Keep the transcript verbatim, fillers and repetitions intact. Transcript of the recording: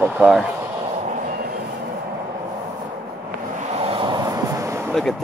Car. Look at